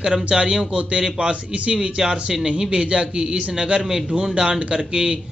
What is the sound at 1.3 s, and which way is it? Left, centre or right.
A man's voice, right.